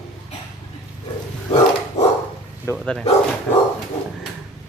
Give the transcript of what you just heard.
ดุซะเนี่ย